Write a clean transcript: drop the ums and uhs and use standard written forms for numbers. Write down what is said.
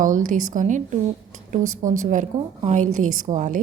Bowl తీసుకొని 2 spoons వరకు oil తీసుకోవాలి.